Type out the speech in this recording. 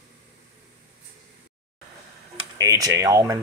A.J. Allman.